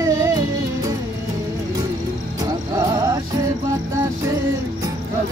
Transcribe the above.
আকাশে বাতাসে।